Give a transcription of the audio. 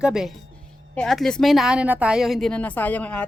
Gabi. Eh at least may naani na tayo, hindi na nasayang yung